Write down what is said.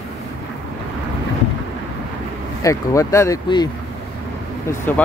Ecco, guardate qui questo.